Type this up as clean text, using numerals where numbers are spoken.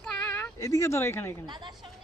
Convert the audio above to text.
এদিকে ধরো, এখানে এখানে।